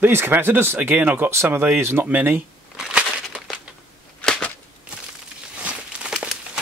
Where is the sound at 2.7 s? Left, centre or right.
Centre.